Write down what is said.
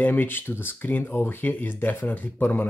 Damage to the screen over here is definitely permanent.